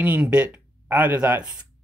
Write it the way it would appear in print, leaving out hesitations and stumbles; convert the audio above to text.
Bit out of that.